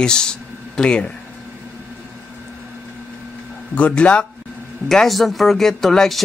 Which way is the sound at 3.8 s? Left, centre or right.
Left.